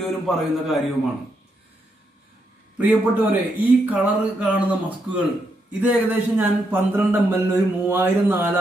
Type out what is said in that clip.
പറയുന്ന കാര്യവുമാണ്. പ്രിയപ്പെട്ടവരെ, ഈ കളർ കാണുന്ന മസ്കുകൾ ഇത് ഏകദേശം ഞാൻ 12 ml ഒരു 3000-4000.